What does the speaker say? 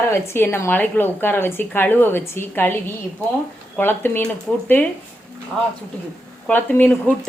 வச்சு என்னை மலைக்குள்ளே உட்கார வச்சு கழுவ வச்சு கழுவி இப்போ குளத்து மீன் கூட்டு, சுட்டுது, குளத்து மீன் கூட்டு.